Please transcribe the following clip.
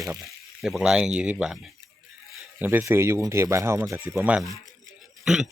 ครับ ได้บักหลายหนึ่ง 20 บาท มันไปซื้ออยู่กรุงเทพฯ บ้านเฮามันก็สิประมาณ